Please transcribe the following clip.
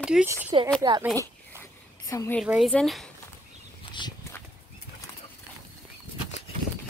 Dude stared at me for some weird reason.